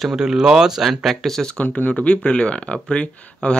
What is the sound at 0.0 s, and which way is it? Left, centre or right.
Speech, centre.